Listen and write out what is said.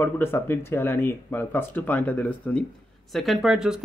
కూడా సబ్మిట్ చేయాలని మనకు ఫస్ట్ పాయింట్ తెలుస్తుంది. సెకండ్ పాయింట్ చూసుకుంటే.